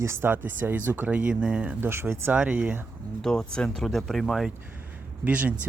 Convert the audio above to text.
Дістатися із України до Швейцарії, до центру, де приймають біженців.